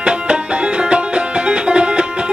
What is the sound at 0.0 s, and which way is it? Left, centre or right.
Music, right.